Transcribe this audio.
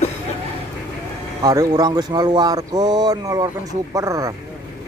Ari urang geus ngaluarkeun super.